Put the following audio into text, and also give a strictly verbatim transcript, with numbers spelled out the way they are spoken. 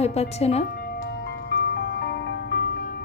পাচ্ছে না।